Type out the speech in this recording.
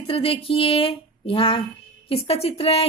चित्र देखिए, यहाँ किसका चित्र है?